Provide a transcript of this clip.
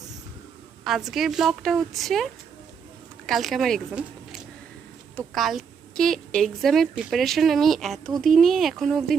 আজকের ব্লগটা হচ্ছে কালকে আমার এক্সাম। তো কালকে এক্সামের প্রিপারেশন আমি এতদিনে এখনও অবধি।